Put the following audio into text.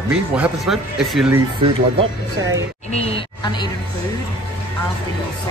Me, what happens, babe, if you leave food like that? So any uneaten food after you're